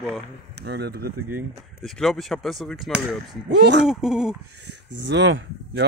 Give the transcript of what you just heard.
Ja, der dritte ging. Ich glaube, ich habe bessere Knallerbsen. So, ja.